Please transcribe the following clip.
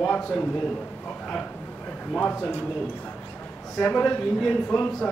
Mars and Moon, at Mars and Moon. Several Indian firms are.